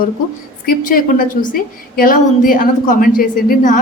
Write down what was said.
వరకు స్కిప్ చేయకుండా చూసి ఎలా ఉంది అన్నది కామెంట్ చేసేయండి. నా